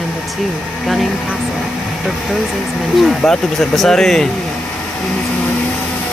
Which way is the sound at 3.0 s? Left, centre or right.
Centre.